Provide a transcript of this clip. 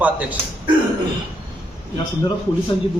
अध्यक्ष. या संदर्भात पोलिसांची.